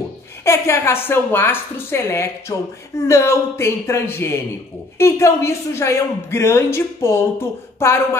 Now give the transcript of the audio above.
É que a ração Astro Selection não tem transgênico. Então isso já é um grande ponto para uma